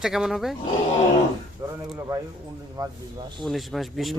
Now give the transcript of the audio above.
কেমন হবে? ধরেন এগুলো ভাই 19 মাস 20 মাস। 19 মাস 20।